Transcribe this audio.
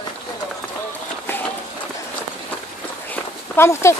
Vamos todos.